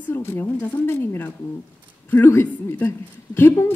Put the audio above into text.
스스로 그냥 혼자 선배님이라고 부르고 있습니다. 개봉.